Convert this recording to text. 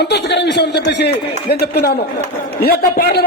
సంతోషకర విషయం అని చెప్పేసి నేను చెప్తున్నాను. ఈ యొక్క పార్లమెంట్.